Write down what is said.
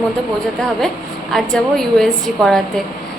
মধ্যে পৌঁছাতে হবে। আজ যাবো ইউএসজি করাতে।